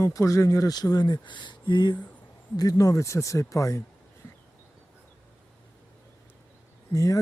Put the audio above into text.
Поживні речовини і відновиться цей пагін.